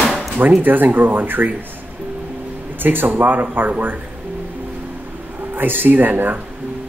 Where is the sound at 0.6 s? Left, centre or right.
Right.